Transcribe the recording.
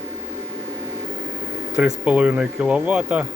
3,5 кВт.